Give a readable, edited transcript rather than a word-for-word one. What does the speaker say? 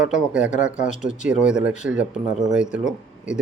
ఒక ఎకరా కాస్ట్ వచ్చి 25 లక్షలు చెప్తున్నారు రైతులు. ఇది.